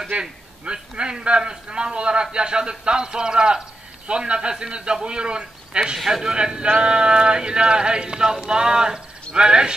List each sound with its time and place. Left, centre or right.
0.2 s a man's voice: right
6.0 s a man's voice: centre